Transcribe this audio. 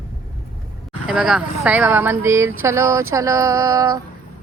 हे बघा, साईबाबा मंदिर. चलो चलो.